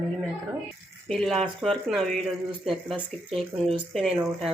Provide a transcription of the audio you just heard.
Meal maker మీరు last వరకు నా వీడియో చూస్తే, ఎక్కడ స్కిప్ చేయకుండా చూస్తే నేను ఒకటి.